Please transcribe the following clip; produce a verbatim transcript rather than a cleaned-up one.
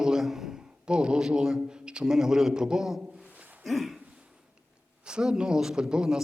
Погрожували, що ми не говорили про Бога. Все одно Господь Бог нас.